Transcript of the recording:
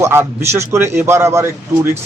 আর বিশেষ করে এবার আবার একটু রিস্ক।